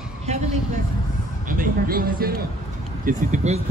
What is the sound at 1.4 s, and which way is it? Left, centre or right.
A woman's voice, right.